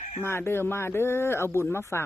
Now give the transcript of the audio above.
มาเด้อ มาเด้อ เอาบุญมาฝาก